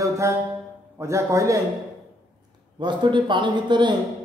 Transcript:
ଯାଉଥାଏ। ଅଜା କହିଲେ, ବସ୍ତୁଟି ପାଣି ଭିତରେ।